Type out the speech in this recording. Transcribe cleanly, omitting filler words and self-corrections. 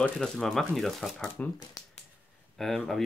Leute das immer machen, die das verpacken. Aber die